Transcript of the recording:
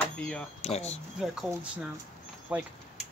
The cold snout. Like.